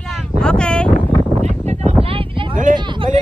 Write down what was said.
Okay. Dali, dali.